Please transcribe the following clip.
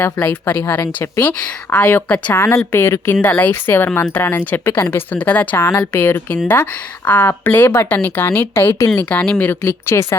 Of life పరిహారం చెప్పి ఆ యొక్క ఛానల్ పేరు కింద లైఫ్ సేవర్ మంత్రాన్ని అని చెప్పి కనిపిస్తుంది కదా, ఆ ఛానల్ పేరు కింద ఆ ప్లే బటన్ని కానీ టైటిల్ని కానీ మీరు క్లిక్ చేశారు.